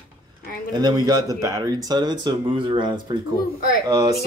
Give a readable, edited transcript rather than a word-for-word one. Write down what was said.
And then we got the battery inside of it, so it moves around. It's pretty cool. All right.